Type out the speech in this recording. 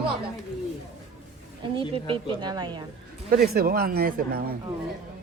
อันนี้ไปเป็นอะไรอ่ะ ก็เด็กเสิร์ฟเมื่อวานไงเสิร์ฟน้ำไง อ๋อ